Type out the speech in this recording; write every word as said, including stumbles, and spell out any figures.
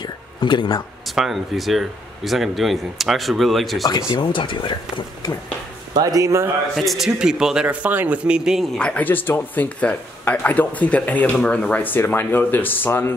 Here. I'm getting him out. It's fine if he's here. He's not gonna do anything. I actually really like Jason. Okay, Dima, we'll talk to you later. Come on, come here. Bye, Dima. That's two people that are fine with me being here. I, I just don't think that, I, I don't think that any of them are in the right state of mind. You know, their son.